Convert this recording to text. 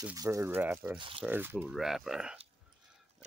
The bird wrapper, bird food wrapper.